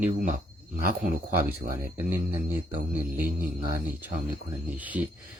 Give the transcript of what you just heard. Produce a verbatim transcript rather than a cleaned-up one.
နေ့ဦးမှာငါးခွန်လို့ခွာပြီဆိုတာနဲ့တစ်နှစ်နှစ်နှစ်သုံးနှစ်လေးနှစ်ငါးနှစ်ခြောက်နှစ်ခုနစ်နှစ်ရှစ်။